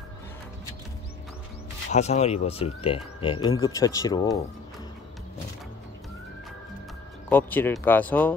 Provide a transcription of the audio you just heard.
화상을 입었을 때 응급처치로 껍질을 까서.